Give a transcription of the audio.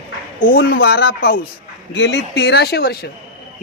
ऊन, वारा, पाऊस गेली 1300 वर्ष.